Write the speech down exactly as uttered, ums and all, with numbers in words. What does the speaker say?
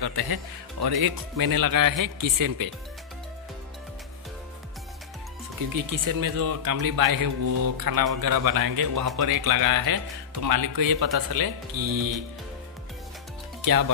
करते हैं। और एक मैंने लगाया है किचन पे, तो क्योंकि किचन में जो कामली बाई है वो खाना वगैरह बनाएंगे, वहाँ पर एक लगाया है, तो मालिक को ये पता चले कि क्या।